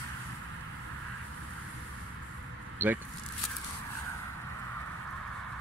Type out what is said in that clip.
Weg.